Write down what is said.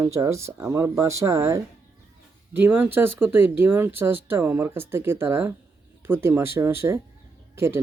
Charge আমার বাসায় demand charge কত, এই ডিমান্ড চার্জটাও আমার কাছ থেকে তারা প্রতি মাসে মাসে কেটে।